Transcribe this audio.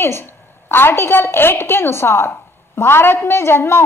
Article 8 के अनुसार भारत में जन्मा।